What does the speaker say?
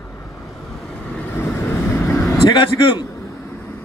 제가 지금